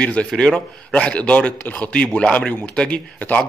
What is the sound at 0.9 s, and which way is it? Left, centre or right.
A man's voice, left.